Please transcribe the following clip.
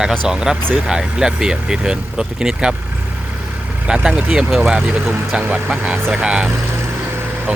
าขา2รับซื้อขายแลกเปลี่ยนรีเทิร์นรถทุกชนิดครับ ร้านตั้งอยู่ที่อำเภอวาปีปทุมจังหวัดมหาสารคาม